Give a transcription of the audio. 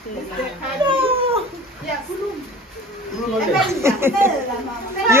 No. Yeah, khuluma.